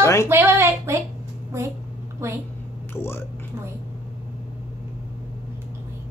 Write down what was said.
Wait, wait, wait, wait, wait, wait. What? Wait.